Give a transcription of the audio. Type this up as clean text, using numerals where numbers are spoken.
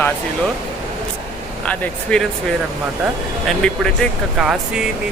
కాశీలో అది experience వేరనమాట. And ఇప్పుడైతే ఇంకా కాశీ.